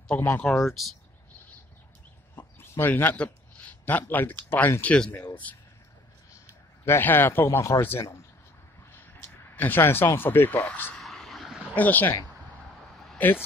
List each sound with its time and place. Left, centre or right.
0.1 s speech: left
0.5 s speech: centre
2.6 s chicken: left
2.9 s speech: left
4.8 s speech: centre
6.8 s speech: left
11.0 s a sound: centre
11.7 s speech: left
12.9 s a sound: centre